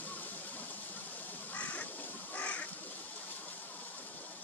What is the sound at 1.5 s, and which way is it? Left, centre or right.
Crow, left.